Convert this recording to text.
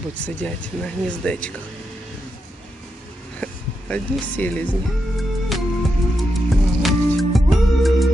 Сидять на гніздечках. Одні селезні.